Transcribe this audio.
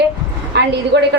And ఇది కూడా ఇక్కడ.